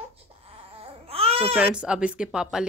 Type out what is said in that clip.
तो फ्रेंड्स अब इसके पापा।